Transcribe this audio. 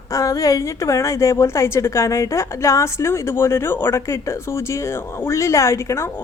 അത് കഴിഞ്ഞിട്ട് വേണം ഇതേപോലെ തയ്ച്ചെടുക്കാനായിട്ട്. ലാസ്റ്റിലും ഇതുപോലൊരു ഉടക്കിട്ട് സൂചി ഉള്ളിലായിരിക്കണം.